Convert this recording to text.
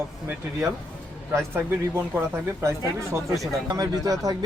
Material, price থাকবে ribbon করা থাকবে, প্রাইস থাকবে 1700 টাকা। দামের ভিতরে থাকবে।